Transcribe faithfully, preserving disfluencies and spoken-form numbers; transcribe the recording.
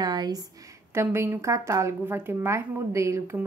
Também no catálogo vai ter mais modelo, que eu